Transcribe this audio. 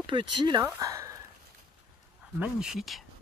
Petit là, magnifique.